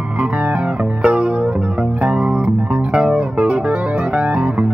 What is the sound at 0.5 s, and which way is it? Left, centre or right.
Music, right.